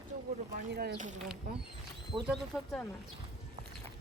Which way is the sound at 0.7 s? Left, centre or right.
Right.